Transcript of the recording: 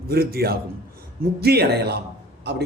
விருத்தியாகும், முக்தி அடையலாம். அப்படி.